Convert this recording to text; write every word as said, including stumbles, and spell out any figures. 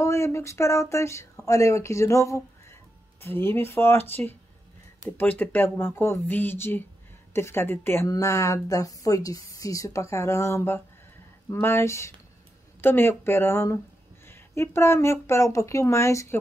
Oi, amigos Peraltas, olha eu aqui de novo, firme e forte, depois de ter pego uma Covid, ter ficado internada, foi difícil pra caramba, mas tô me recuperando. E pra me recuperar um pouquinho mais, que eu